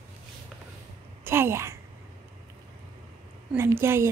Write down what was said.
Cha dạ. Nằm chơi vậy.